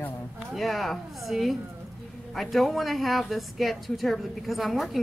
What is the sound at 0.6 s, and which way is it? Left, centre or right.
A woman's voice, centre.